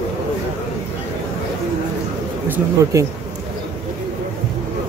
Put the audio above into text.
It's not working.